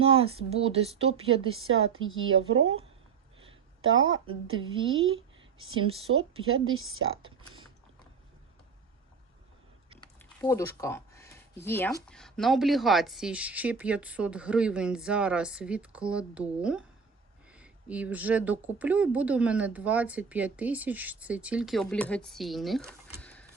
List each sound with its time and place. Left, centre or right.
0.0 s speech: right
1.5 s speech: right
4.3 s speech: right
4.9 s speech: right
5.8 s speech: right
6.5 s speech: right
7.3 s typing: centre
10.0 s a sound: centre
12.0 s speech: centre
23.2 s printer: centre